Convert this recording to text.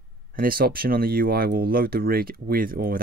And this option on the UI will load the rig with or